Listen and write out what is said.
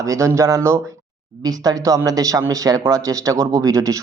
আবেদন জানালো। বিস্তারিত আপনাদের সামনে শেয়ার করার চেষ্টা করব। ভিডিওটি।